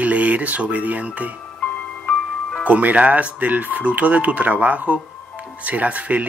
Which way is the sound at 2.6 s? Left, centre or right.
Right.